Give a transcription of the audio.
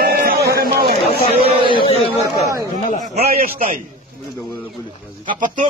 مړه یشتای. Kapato.